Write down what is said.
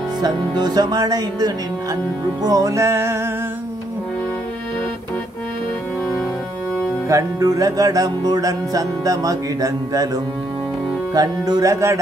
சந்தோஷமடைந்து நின் அன்பு போல. கண்டுர கடம்புடன் சந்த மகிடங்களும் கண்டுர.